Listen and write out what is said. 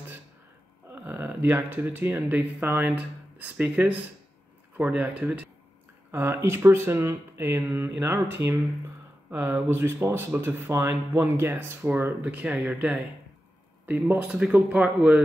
The activity and they find speakers for the activity. Each person in our team was responsible to find one guest for the career day. The most difficult part was